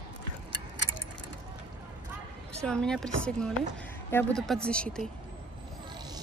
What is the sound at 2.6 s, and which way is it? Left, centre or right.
Speech, centre.